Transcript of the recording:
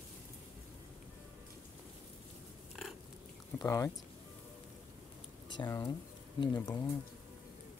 Pojď. Čau. No nebo.